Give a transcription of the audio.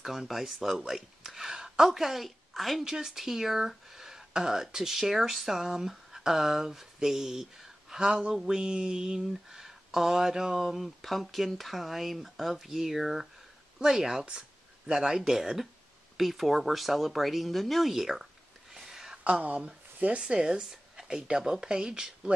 Gone by slowly. Okay, I'm just here to share some of the Halloween, autumn, pumpkin time of year layouts that I did before we're celebrating the new year. This is a double page.